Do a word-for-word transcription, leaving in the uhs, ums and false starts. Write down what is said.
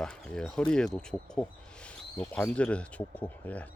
예, 허리에도 좋고 뭐 관절에 좋고, 예.